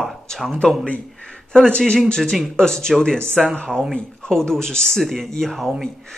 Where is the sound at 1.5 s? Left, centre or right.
Left.